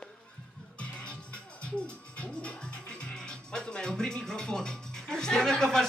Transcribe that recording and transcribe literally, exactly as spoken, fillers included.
Uh, uh. Bă, tu mi-ai oprit microfonul. Știam eu că faci.